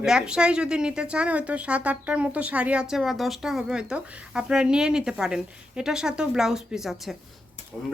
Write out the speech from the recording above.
ব্যবসায়ী যদি নিতে চান হয়তো 7-8টার মতো শাড়ি আছে বা 10টা হবে হয়তো, আপনারা নিয়ে নিতে পারেন। এটার সাথেও ব্লাউজ পিস আছে।